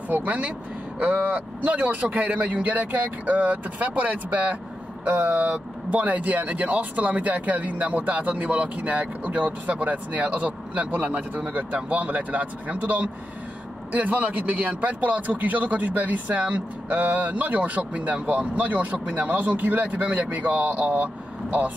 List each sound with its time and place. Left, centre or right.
0.1 s a man's voice: right